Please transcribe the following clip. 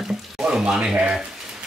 Woa doo maun nohäa.